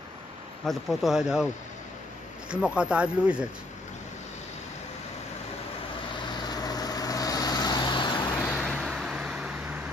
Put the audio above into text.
هذا ال poteau هذا هو المقاطعة اللويزات.